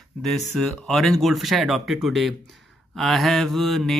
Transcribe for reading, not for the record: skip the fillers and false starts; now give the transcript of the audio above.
This orange goldfish I adopted today. I have named.